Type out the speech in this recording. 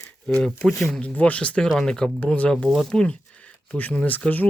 Потім два шестигранника, бронза або латунь, точно не скажу.